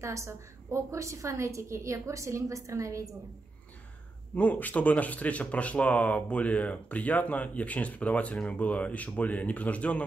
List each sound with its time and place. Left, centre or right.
0.0 s a woman's voice: right
4.4 s speech: left